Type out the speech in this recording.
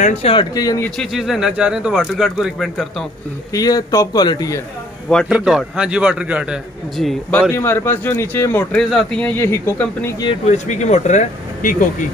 Brand से हटके यानी अच्छी चीज़ लेना चाह रहे हैं तो वाटर गार्ड को रिकमेंड करता हूँ कि ये टॉप क्वालिटी है। वाटर गार्ड, हाँ जी, वाटर गार्ड है जी। बाकी हमारे पास जो नीचे मोटरेज आती हैं, ये हिको कंपनी की है, 2 HP की मोटर है हिको की।